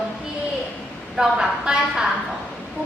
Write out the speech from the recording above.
ที่ รองรับใต้คางของผู้